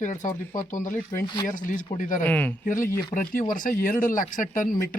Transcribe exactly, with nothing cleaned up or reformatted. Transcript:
ಎರಡ್ ಸಾವಿರದ ಇಪ್ಪತ್ತೊಂದರಲ್ಲಿ twenty years lease ಕೊಟ್ಟಿದ್ದಾರೆ. ಇದರಲ್ಲಿ ಈ ಪ್ರತಿ ವರ್ಷ ಎರಡು ಲಕ್ಷ ಟನ್. ಮೆಟೀರಿಯಲ್.